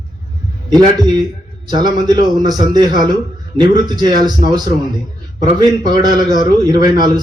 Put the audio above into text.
ఇలాంటి చాలా మందిలో ఉన్న సందేహాలు నివృత్తి చేయాల్సిన అవసరం ఉంది. ప్రవీణ్ పగడాల గారు 24.